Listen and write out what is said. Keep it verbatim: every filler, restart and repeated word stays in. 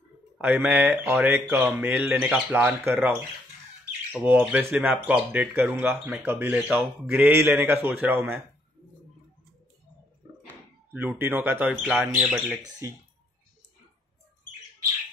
अभी मैं और एक मेल लेने का प्लान कर रहा हूँ, वो ऑब्वियसली मैं आपको अपडेट करूँगा मैं कभी लेता हूँ। ग्रे ही लेने का सोच रहा हूँ मैं, लूटिनो का तो अभी प्लान नहीं है, but let's see.